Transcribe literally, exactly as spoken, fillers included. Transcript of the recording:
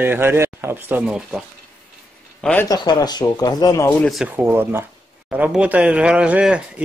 и горячая обстановка. А это хорошо, когда на улице холодно. Работаешь в гараже.